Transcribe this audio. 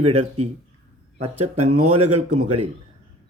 വിടർത്തി പച്ചത്തങ്ങോലകൾക്ക് മുകളിൽ.